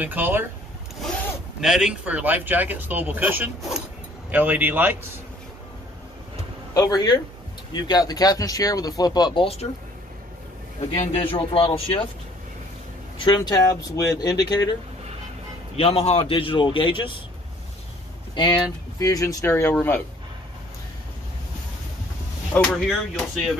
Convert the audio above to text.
In color, netting for your life jacket, stowable cushion, LED lights. Over here, you've got the captain's chair with a flip-up bolster. Again, digital throttle shift, trim tabs with indicator, Yamaha digital gauges, and Fusion stereo remote. Over here, you'll see a